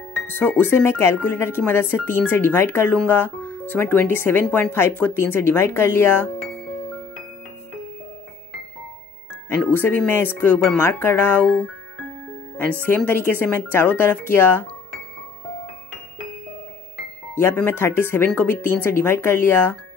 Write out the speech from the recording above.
सो उसे मैं कैलकुलेटर की मदद से 3 से डिवाइड कर लूँगा। सो मैं 27.5 को 3 से डिवाइड कर लिया एंड उसे भी मैं इसके ऊपर मार्क कर रहा हूँ। एंड सेम तरीके से मैं चारों तरफ किया। यहाँ पे मैं 37 को भी 3 से डिवाइड कर लिया।